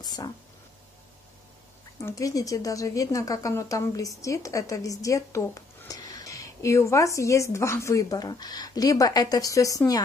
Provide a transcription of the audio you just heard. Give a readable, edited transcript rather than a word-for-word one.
Вот видите, даже видно, как оно там блестит. Это везде топ. И у вас есть два выбора. Либо это все снять.